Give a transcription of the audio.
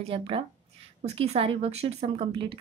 Algebra, उसकी सारी worksheets हम कंप्लीट।